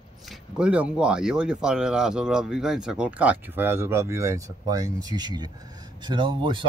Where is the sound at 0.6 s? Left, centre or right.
Centre.